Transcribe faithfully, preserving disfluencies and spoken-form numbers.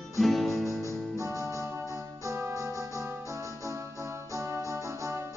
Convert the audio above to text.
(no speech)